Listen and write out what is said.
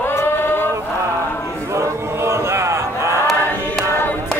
Ngizokubonga.